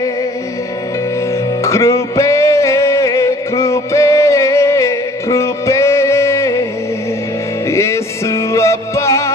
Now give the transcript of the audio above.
ಕೃಪೆ ಕೃಪೆ ಕೃಪೆ ಯೇಸು ಅಪ್ಪ.